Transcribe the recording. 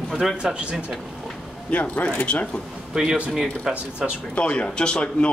Well, DirecTouch is integral. Yeah, right, exactly. But you also need a capacitive touchscreen. Oh yeah, just like no.